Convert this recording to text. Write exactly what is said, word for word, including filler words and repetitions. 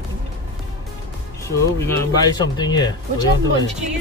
So we're gonna buy something here. Which is munchkin.